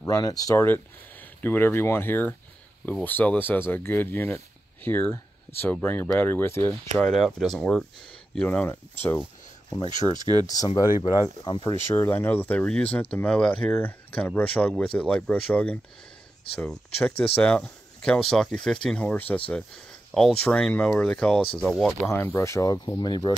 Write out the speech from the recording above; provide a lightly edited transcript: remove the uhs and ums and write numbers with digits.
Run it, start it, do whatever you want here. We will sell this as a good unit here. So bring your battery with you, try it out. If it doesn't work, you don't own it. So we'll make sure it's good to somebody, but I'm pretty sure I know that they were using it to mow out here, kind of brush hog with it, light brush hogging. So check this out. Kawasaki 15 horse. That's a all-terrain mower, they call it. As I walk behind brush hog, little mini brush.